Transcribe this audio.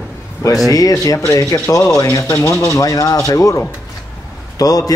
Pues sí, siempre es que todo en este mundo no hay nada seguro. Todo tiene.